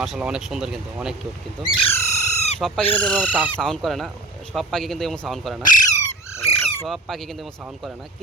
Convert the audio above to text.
মাশাআল্লাহ অনেক সুন্দর কিন্তু, অনেক কিউট কিন্তু। সব পাখি কিন্তু এমন সাউন্ড করে না, সব পাখি কিন্তু এমন সাউন্ড করে না, সব পাখি কিন্তু এমন সাউন্ড করে না।